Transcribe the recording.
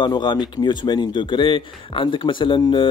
Panoramique 180 degrés. عندك مثلا.